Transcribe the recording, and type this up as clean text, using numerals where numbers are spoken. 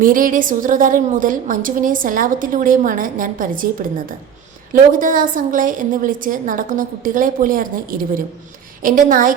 മീരയുടെ സൂത്രധാരൻ മുതൽ മഞ്ജുവിനെ സല്ലാപത്തിലൂടെയുമാണ് ഞാൻ പരിചയപ്പെടുന്നത്. ലോഹിതദാസ് അങ്കിളെ എന്ന് വിളിച്ച് നടക്കുന്ന കുട്ടികളെ പോലെയായിരുന്നു ഇരുവരും. എന്റെ നായിക.